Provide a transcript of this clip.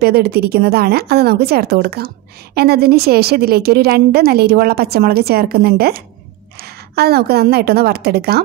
ചെയ്തെടുത്തിരിക്കുന്നതാണ്. അത് നമുക്ക് ചേർത്ത് കൊടുക്കാം. എന്നതിന് ശേഷം ഇതിലേക്കൊരു 2 നല്ല എരിവുള്ള പച്ചമുളക് ചേർക്കുന്നുണ്ട്. അത് നമുക്ക് നന്നായിട്ടൊന്ന് വറുത്തെടുക്കാം.